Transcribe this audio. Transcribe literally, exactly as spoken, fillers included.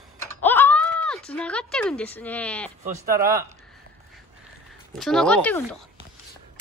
ああ、つながってるんですね。そしたらつながってるんだ。